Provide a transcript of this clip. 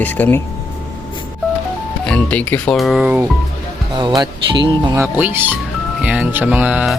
Kami. And thank you for watching, mga quiz. Ayan, sa mga